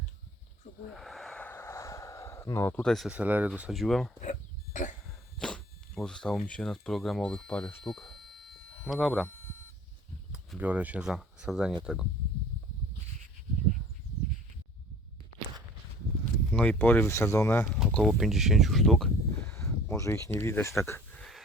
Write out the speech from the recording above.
No tutaj se selery dosadziłem. Bo zostało mi się nadprogramowych parę sztuk. No dobra. Biorę się za sadzenie tego. No i pory wysadzone, około 50 sztuk. Może ich nie widać tak.